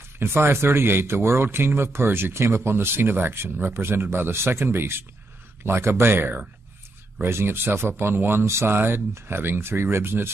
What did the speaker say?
In 538, the world kingdom of Persia came upon the scene of action, represented by the second beast, like a bear, raising itself up on one side, having three ribs in its